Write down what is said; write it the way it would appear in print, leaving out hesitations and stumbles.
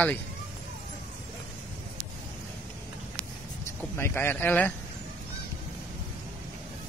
Cukup naik KRL ya.